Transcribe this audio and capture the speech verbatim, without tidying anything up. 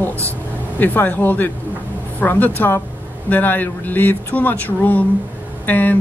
If I hold it from the top, then I leave too much room and